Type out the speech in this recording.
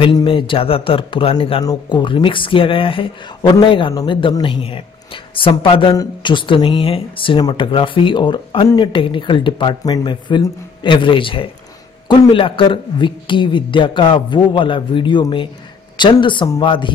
Film में ज़्यादातर पुराने गानों को रिमिक्स किया गया है और नए गानों में दम नहीं है। संपादन चुस्त नहीं है। सिनेमाटोग्राफी और अन्य टेक्निकल डिपार्टमेंट में फिल्म एवरेज है। कुल मिलाकर विक्की विद्या का वो वाला वीडियो में चंद संवाद ही।